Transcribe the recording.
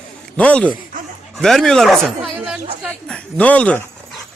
Ne oldu? Vermiyorlar mı sana? Ne oldu?